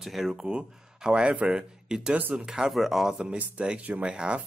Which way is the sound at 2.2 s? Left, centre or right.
Right.